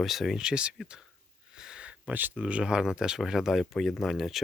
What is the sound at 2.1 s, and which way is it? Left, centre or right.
Speech, right.